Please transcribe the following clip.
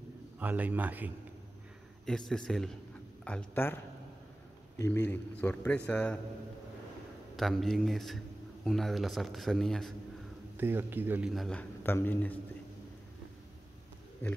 A la imagen. Este es el altar. Y miren, sorpresa, también es una de las artesanías de aquí de Olinalá. También el